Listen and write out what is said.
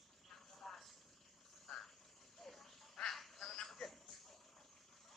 Nah,